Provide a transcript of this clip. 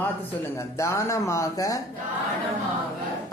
மாத்தி சொல்லுங்க. தானமாக.